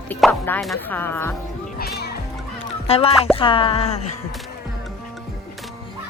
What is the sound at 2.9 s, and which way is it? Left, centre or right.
Speech, centre.